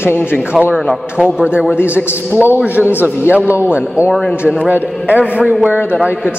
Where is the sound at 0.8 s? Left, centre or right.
Centre.